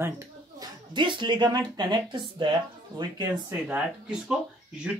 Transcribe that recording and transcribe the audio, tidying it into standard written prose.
This ligament connects the, we can say that, किसको?